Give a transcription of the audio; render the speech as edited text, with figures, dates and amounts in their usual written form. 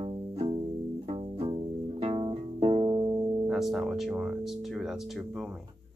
That's not what you want. That's too boomy.